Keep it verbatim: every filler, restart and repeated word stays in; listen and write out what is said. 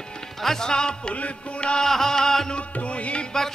असां भुल गुनाहां नूं तूं ही बख्श।